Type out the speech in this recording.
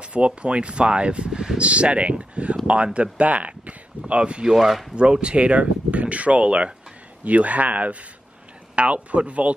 4.5 setting. On the back of your rotator controller, you have output voltage.